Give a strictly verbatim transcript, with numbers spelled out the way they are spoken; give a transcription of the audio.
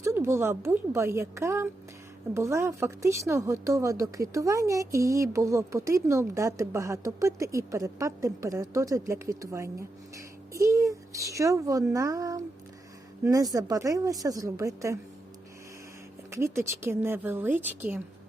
Тут була бульба, яка була фактично готова до квітування, і їй було потрібно дати багато пити і перепад температури для квітування. І що вона не забарилася зробити? Квіточки невеличкі.